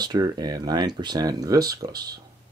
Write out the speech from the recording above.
And 9% viscose.